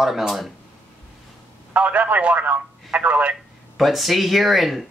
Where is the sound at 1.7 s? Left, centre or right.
Right.